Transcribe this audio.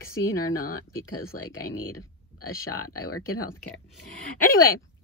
Vaccine or not, because like I need a shot. I work in healthcare. Anyway.